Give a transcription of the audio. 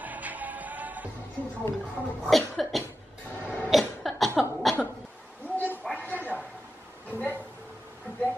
근데 그때.